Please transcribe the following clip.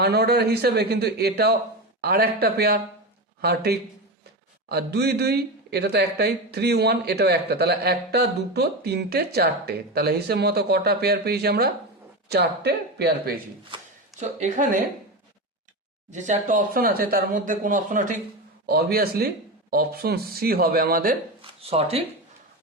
Unorder হিসেবে কিন্তু এটাও আর একটা পেয়ার, হ্যাঁ ঠিক। আর 2 2 এটা তো একটাই, 3 1 এটাও একটা, তাহলে একটা, দুটো, তিনটে, চারটে। তাহলে হিসেব মতো কটা পেয়ার পেয়েছি আমরা? চারটে পেয়ার পেয়েছি। সো এখানে যে চারটে অপশন আছে তার মধ্যে কোন অপশনটা ঠিক? Obviously option C হবে আমাদের সঠিক।